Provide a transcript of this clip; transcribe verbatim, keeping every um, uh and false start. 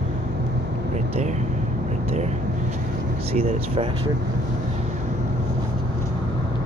Right there, right there. You can see that it's fractured.